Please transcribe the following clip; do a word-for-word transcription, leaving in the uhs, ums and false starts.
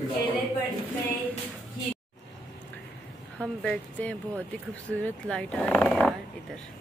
हम बैठते हैं, बहुत ही खूबसूरत लाइट आ रही है यार इधर।